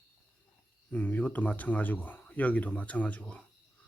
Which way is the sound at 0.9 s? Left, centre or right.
Centre.